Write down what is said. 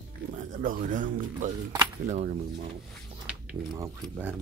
Mà cái đôi đó không biết bự, cái đôi là 11, 11 thì 3.